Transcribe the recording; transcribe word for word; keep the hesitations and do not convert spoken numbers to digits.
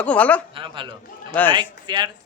কাকু ভালো? হ্যাঁ, ভালো। ব্যাস। Like, share.